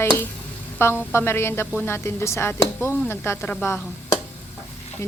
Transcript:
Ay pang pamerienda po natin doon sa atin pong nagtatrabaho. Yun.